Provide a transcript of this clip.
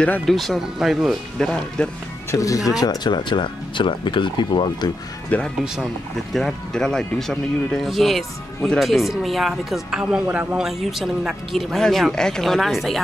Did I do something? Like, look, did I? Chill out, chill out, chill out, chill out, chill out. Because the people walking through. Did I do something? Did I like do something to you today or something? Yes. What did I do? You pissing me off because I want what I want and you telling me not to get it right now. Why is you acting like that? And when I say